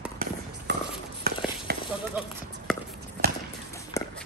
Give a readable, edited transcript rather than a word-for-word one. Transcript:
Go, go, go.